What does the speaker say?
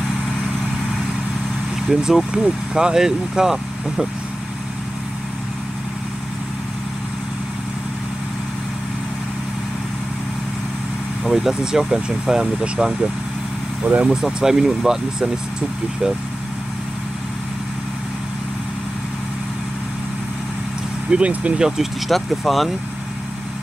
Ich bin so klug. K-L-U-K. Aber die lassen sich auch ganz schön feiern mit der Schranke. Oder er muss noch 2 Minuten warten, bis der nächste Zug durchfährt. Übrigens bin ich auch durch die Stadt gefahren.